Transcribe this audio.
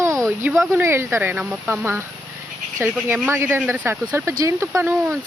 ಇವಾಗೂ ಹೇಳ್ತಾರೆ ನಮ್ಮಪ್ಪ ಅಮ್ಮ, ಸ್ವಲ್ಪ ಕೆಮ್ಮಾಗಿದೆ ಅಂದರೆ ಸಾಕು, ಸ್ವಲ್ಪ ಜೇನುತುಪ್ಪನೂ ಒಂದು.